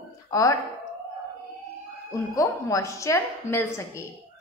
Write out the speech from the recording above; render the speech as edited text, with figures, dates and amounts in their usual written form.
और उनको मॉइस्चर मिल सके।